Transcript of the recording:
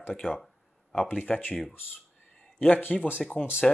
Tá aqui, ó, aplicativos. E aqui você consegue